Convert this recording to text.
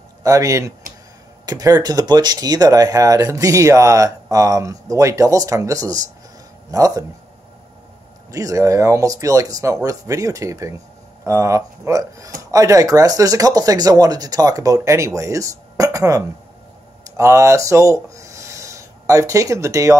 I mean, compared to the Butch T that I had and the White Devil's Tongue, this is nothing. Jeez, I almost feel like it's not worth videotaping. But I digress. There's a couple things I wanted to talk about anyways. So I've taken the day